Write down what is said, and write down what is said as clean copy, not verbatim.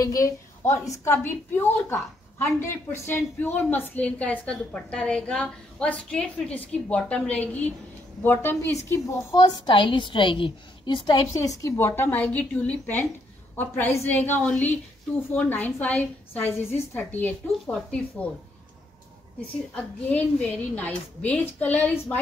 लेंगे। और इसका भी प्योर का 100% प्योर मसलिन का इसका दुपट्टा रहेगा और स्ट्रेट फिट इसकी बॉटम रहेगी। बॉटम भी इसकी बहुत स्टाइलिश रहेगी। इस टाइप से इसकी बॉटम आएगी, ट्यूलिप पैंट, और प्राइस रहेगा only 2495। Size is 38 to 44। This is again very nice beige colour is my।